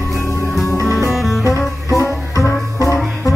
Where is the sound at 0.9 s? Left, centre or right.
Left.